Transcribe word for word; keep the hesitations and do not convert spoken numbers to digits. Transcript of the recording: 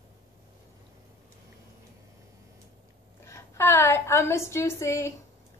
Hi, I'm Miss Juicy.